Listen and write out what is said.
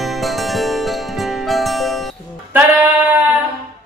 Tada!